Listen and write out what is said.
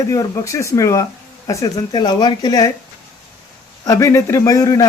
शर्यतीवर बक्षीस मिळवा असे जनतेला आवाहन केले आहे. अभिनेत्री मयुरी.